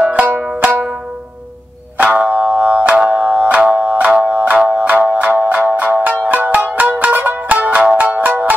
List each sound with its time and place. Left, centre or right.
0.0 s banjo: right
2.0 s music: right